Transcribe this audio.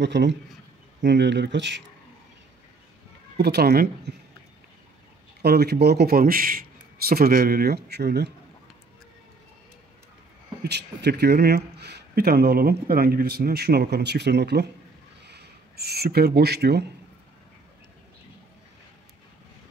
Bakalım bunun değerleri kaç? Bu da tamamen aradaki bağı koparmış. Sıfır değer veriyor. Şöyle. Hiç tepki vermiyor. Bir tane daha alalım. Herhangi birisinden. Şuna bakalım. Çift tırnaklı. Süper boş diyor.